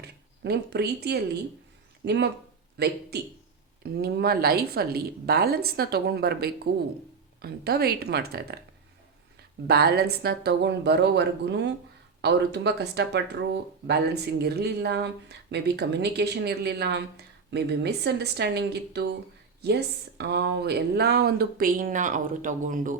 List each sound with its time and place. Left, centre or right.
0.0 s speech: right
9.6 s speech: right